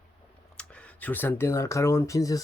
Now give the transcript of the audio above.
출산 때 날카로운 핀셋.